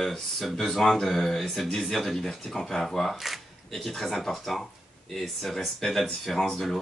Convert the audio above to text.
Ce besoin et ce désir de liberté qu'on peut avoir et qui est très important, et ce respect de la différence de l'autre.